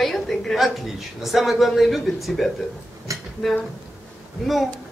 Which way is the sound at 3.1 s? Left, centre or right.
Right.